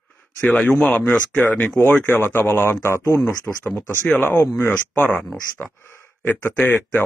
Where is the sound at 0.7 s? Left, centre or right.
Left.